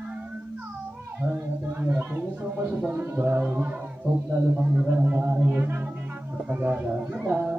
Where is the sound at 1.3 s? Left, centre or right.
Right.